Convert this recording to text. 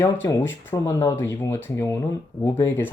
비항증 50%만 나와도 이분 같은 경우는 500에